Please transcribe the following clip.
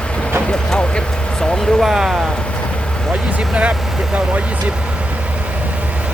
เทียบเท่า F2 หรือว่า 120 นะครับ เทียบเท่า 120